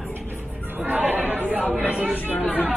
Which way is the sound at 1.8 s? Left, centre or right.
Right.